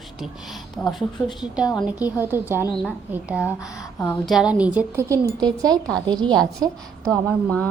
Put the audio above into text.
তো অশোক ষষ্ঠীটা অনেকেই হয়তো জানো না, এটা যারা নিজের থেকে নিতে চায় তাদেরই আছে। তো আমার মা।